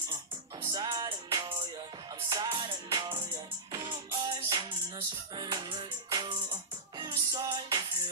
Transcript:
I'm sad, I know, yeah. I'm sad, I know, yeah. Who am I? Someone that's afraid to let go. You decide if you.